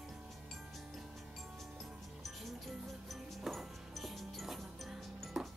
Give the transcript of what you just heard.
Je ne te vois plus, je ne te vois pas.